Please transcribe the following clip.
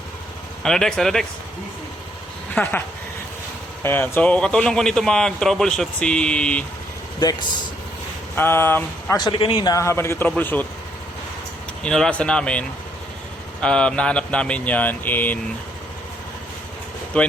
Ano, Dex? Ano, Dex? Ayan. So, katulong ko nito mag-troubleshoot si Dex. Actually, kanina, habang nag-troubleshoot, inurasan namin, nahanap namin yan in